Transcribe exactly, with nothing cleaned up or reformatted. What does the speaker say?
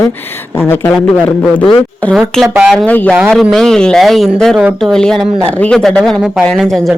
நாங்கள் கிளம்பி வரும்போது ரோட்டில் பாருங்க, யாருமே இல்லை. இந்த ரோட்டு வழியாக நம்ம நிறைய தடவை நம்ம பயணம் செஞ்சிருக்கோம்.